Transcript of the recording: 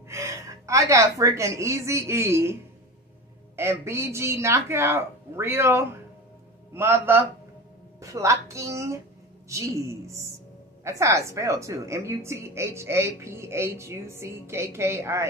I got freaking Eazy-E and BG Knocc Out, real mother plucking G's. That's how it's spelled too. M-U-T-H-A-P-H-U-C-K-K-I-N-G.